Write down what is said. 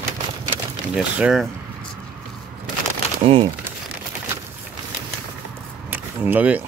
Yes, sir. Nugget.